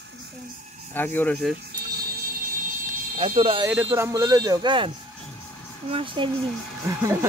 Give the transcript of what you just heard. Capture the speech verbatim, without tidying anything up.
আগে ওরা শেষ। আর তোরা এটা তোর আম্মু লয়ে যাও কেন? মাস্টার।